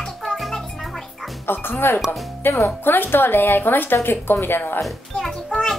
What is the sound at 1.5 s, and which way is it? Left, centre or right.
Speech, left.